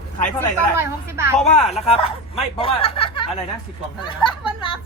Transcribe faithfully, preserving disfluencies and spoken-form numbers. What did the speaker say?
ขายเท่าไหร่ก็ได้ ร้อยหกสิบบาท เพราะว่าราคาไม่เพราะว่าอะไรนะสิบกล่องเท่าไหร่นะ มันรับ